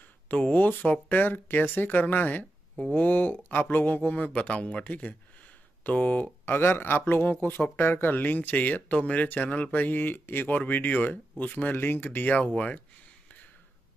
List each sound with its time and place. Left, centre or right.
0.0 s speech: left
6.4 s speech: left